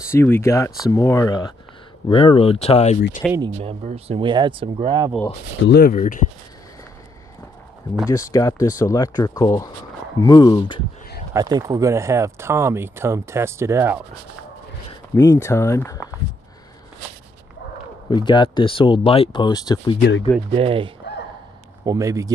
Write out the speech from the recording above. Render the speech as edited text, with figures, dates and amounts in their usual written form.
See, we got some more railroad tie retaining members, and we had some gravel delivered. And we just got this electrical moved. I think we're going to have Tommy come test it out. Meantime, we got this old light post. If we get a good day, we'll maybe get